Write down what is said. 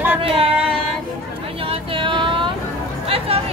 안녕하세요.